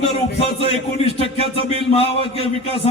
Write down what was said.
उपसाचं 19 टक्क्याचं bill महावाक्य विकास.